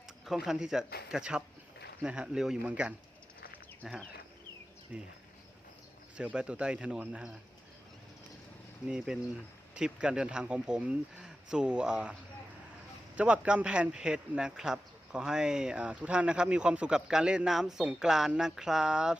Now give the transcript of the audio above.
ค่อนข้างที่จะกระชับ นะฮะเร็วอยู่เหมือนกัน นะฮะ นี่ เซลแบตตัวใต้ถนนนะฮะ นี่เป็นทริปการเดินทางของผมสู่ จังหวัดกำแพงเพชรนะครับ ขอให้ทุกท่านนะครับ มีความสุขกับการเล่นน้ำสงกรานต์นะครับ